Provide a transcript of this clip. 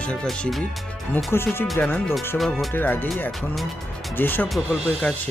সরকার শিবির। মুখ্য সচিব জানান, লোকসভা ভোটের আগেই এখনও যেসব প্রকল্পের কাজ